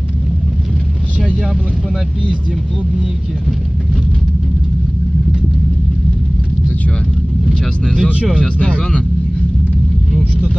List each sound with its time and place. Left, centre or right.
7.8 s speech: centre